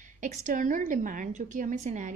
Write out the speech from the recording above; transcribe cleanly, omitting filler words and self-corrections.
External demand जो कि हमें सिनेरियो।